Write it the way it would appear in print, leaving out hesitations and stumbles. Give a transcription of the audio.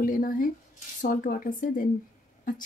लेना है salt water से, then अच्छे।